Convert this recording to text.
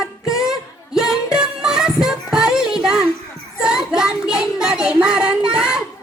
என்றும் அரசு பள்ளிதான் சொர்க்கம் என்பதை மறந்தால்.